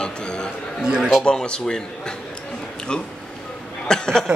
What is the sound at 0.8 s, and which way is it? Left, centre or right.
Speech, centre.